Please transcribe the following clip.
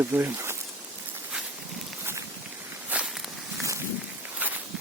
Будемо.